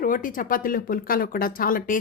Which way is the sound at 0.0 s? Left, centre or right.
Left.